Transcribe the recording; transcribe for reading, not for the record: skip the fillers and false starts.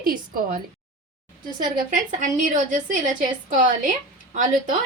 తీసుకోవాలి. చూసారుగా ఫ్రెండ్స్, అన్ని రోజెస్ ఇలా చేసుకోవాలి ఆలుతో.